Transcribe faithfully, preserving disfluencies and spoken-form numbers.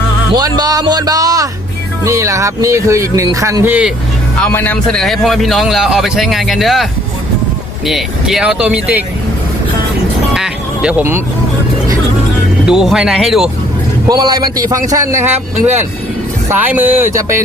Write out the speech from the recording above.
มวนบอมวนบอ นี่แหละครับ นี่คืออีกหนึ่งคันที่เอามานำเสนอให้พ่อแม่พี่น้องเราเอาไปใช้งานกันเด้อ นี่เกียร์ automatic อ่ะ เดี๋ยวผม ดูภายในให้ดู พวงมาลัย multifunction นะครับเพื่อนๆซ้ายมือจะเป็น